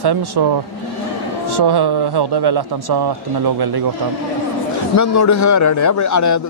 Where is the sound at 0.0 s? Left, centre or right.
Right.